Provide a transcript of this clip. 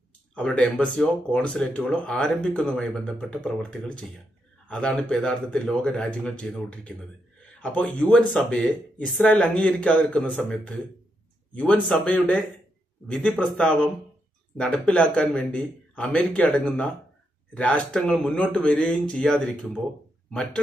അവരുടെ എംബസിയോ കോൺസുലേറ്റുകളോ ആരംഭിക്കുന്നതുമായി ബന്ധപ്പെട്ട പ്രവർത്തികൾ ചെയ്യുക. അതാണ് ഇപ്പോൾ യഥാർത്ഥത്തിൽ ലോക രാജ്യങ്ങൾ ചെയ്തുകൊണ്ടിരിക്കുന്നത്. അപ്പോൾ UN സഭയെ ഇസ്രായേൽ അംഗീകരിക്കാതിരിക്കുന്ന സമയത്ത് UN സഭയുടെ വിധി പ്രസ്താവം നടപ്പിലാക്കാൻ വേണ്ടി അമേരിക്ക അടങ്ങുന്ന രാഷ്ട്രങ്ങൾ മുന്നോട്ട് വരികയും ചെയ്യാതിരിക്കുമ്പോൾ മറ്റുള്ള